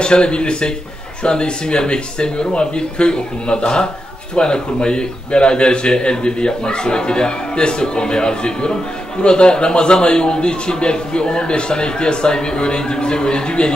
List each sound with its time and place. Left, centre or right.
0.0 s a man's voice: left